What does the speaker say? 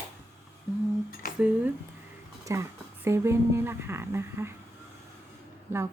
ซื้อ จากเซเว่นนี่แหละค่ะนะคะ เรา